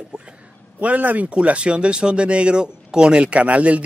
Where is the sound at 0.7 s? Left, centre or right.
Right.